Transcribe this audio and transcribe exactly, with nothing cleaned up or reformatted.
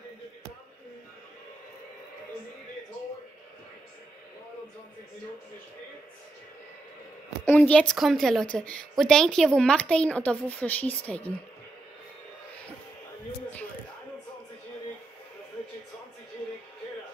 Und jetzt kommt er, Leute. Wo denkt ihr, wo macht er ihn oder wo verschießt er ihn?